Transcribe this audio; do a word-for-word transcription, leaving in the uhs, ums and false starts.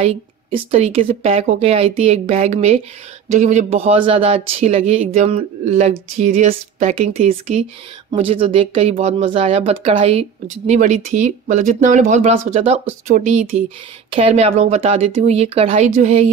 इस तरीके से पैक होके आई थी एक बैग में, जो कि मुझे बहुत ज़्यादा अच्छी लगी। एकदम लग्जीरियस पैकिंग थी इसकी, मुझे तो देखकर ही बहुत मज़ा आया। बट कढ़ाई जितनी बड़ी थी, मतलब जितना मैंने बहुत बड़ा सोचा था उस छोटी ही थी। खैर मैं आप लोगों को बता देती हूँ, ये कढ़ाई जो है।